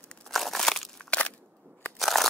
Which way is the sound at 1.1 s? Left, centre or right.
Left.